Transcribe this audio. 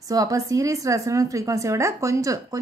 So அப்போ series resonance ஃப்ரீக்வன்சியோட கொஞ்சம்.